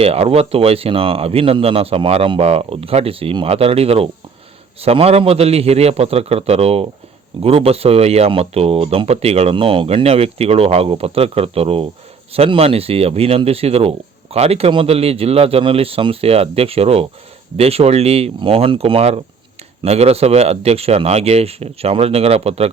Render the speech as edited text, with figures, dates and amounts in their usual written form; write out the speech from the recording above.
60 ವಯಸ್ಸಿನ ಅಭಿನಂದನಾ ಸಮಾರಂಭ ಉದ್ಘಾಟಿಸಿ ಮಾತನಾಡಿದರು. ಸಮಾರಂಭದಲ್ಲಿ ಹಿರಿಯ ಪತ್ರಕರ್ತರು ಗುರುಬಸವಯ್ಯ ಮತ್ತು ದಂಪತಿಗಳನ್ನು ಗಣ್ಯ ವ್ಯಕ್ತಿಗಳು ಹಾಗೂ ಪತ್ರಕರ್ತರು ಸನ್ಮಾನಿಸಿ ಅಭಿನಂದಿಸಿದರು. ಕಾರ್ಯಕ್ರಮದಲ್ಲಿ ಜಿಲ್ಲಾ ಜರ್ನಲಿಸ್ಟ್ ಸಂಸ್ಥೆಯ ಅಧ್ಯಕ್ಷರು ದೇಶವಳ್ಳಿ ಮೋಹನ್ ಕುಮಾರ್, ನಗರಸಭೆ ಅಧ್ಯಕ್ಷ ನಾಗೇಶ್, ಚಾಮರಾಜನಗರ ಪತ್ರಕರ್ತರ.